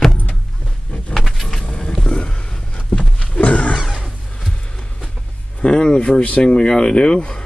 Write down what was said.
And the first thing we got to do